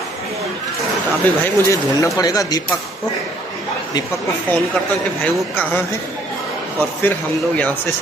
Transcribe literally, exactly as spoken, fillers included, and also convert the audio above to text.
तो अभी भाई मुझे ढूंढना पड़ेगा दीपक को। दीपक को फ़ोन करता हूँ कि भाई वो कहाँ है, और फिर हम लोग यहाँ से।